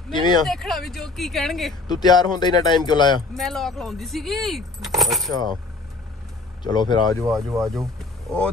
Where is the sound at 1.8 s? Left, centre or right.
Centre.